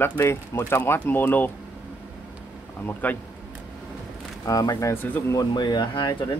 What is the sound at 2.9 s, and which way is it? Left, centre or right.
Speech, left.